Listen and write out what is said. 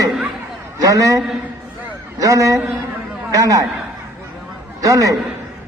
জলে জলে ডাঙায় জলে।